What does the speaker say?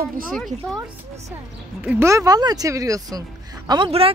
Bu şekil. Doğrusunu söyle. Böyle vallahi çeviriyorsun. Ama bırak.